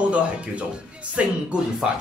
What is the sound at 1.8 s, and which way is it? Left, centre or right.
Speech, centre.